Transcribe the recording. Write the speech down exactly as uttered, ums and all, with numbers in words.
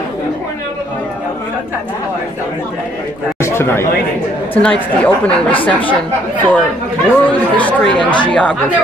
Tonight. Tonight's the opening reception for World History and Geography.